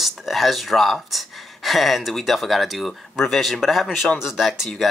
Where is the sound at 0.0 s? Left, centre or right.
Centre.